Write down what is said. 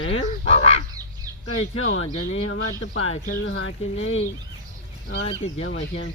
એમ? કઈ છે વાંધો નહીં, અમારે તો પાર્સલનું હાથું નહીં, અમારે તો જેમ હશે એમ.